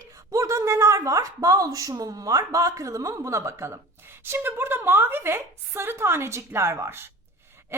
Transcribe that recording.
Burada neler var? Bağ oluşumu var, bağ kırılımı, buna bakalım. Şimdi burada mavi ve sarı tanecikler var.